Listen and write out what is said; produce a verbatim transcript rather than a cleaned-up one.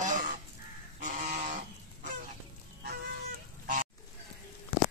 (no speech)